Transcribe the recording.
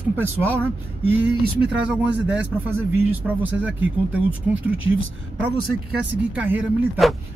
Com o pessoal, né? E isso me traz algumas ideias para fazer vídeos para vocês aqui, conteúdos construtivos para você que quer seguir carreira militar.